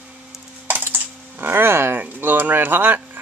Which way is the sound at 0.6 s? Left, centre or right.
Right.